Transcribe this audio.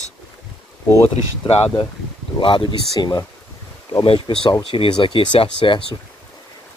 Outra estrada do lado de cima. Realmente o pessoal utiliza aqui esse acesso.